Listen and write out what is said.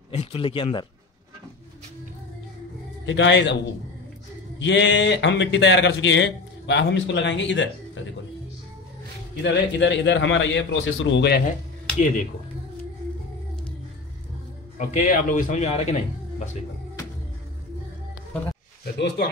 चूल्हे के अंदर। हे गाइस, ये हम मिट्टी तैयार कर चुके हैं और अब हम इसको लगाएंगे इधर। देखो इधर है, इधर इधर हमारा ये प्रोसेस शुरू हो गया है। ये देखो, ओके, आप लोगों को समझ में आ रहा है कि नहीं? बस एक बार तो दोस्तों।